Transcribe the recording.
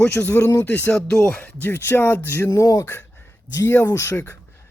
Хочу звернутися до дівчат, жінок, дівушек.